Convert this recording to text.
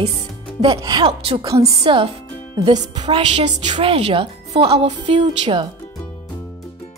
That help to conserve this precious treasure for our future.